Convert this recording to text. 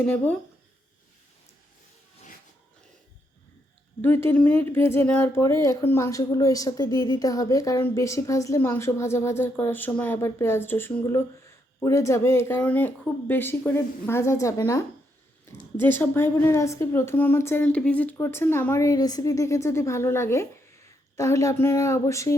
নেব। 2-3 মিনিট ভেজে নেওয়ার পরে এখন মাংসগুলো এর সাথে দিয়ে দিতে হবে, কারণ বেশি ভাজলে মাংস ভাজা ভাজা করার সময় আবার পেঁয়াজ রসুনগুলো পুড়ে যাবে, এ কারণে খুব বেশি করে ভাজা যাবে না। যেসব ভাই বোনের আজকে প্রথম আমার চ্যানেলটি ভিজিট করছেন, আমার এই রেসিপি দেখে যদি ভালো লাগে তাহলে আপনারা অবশ্যই।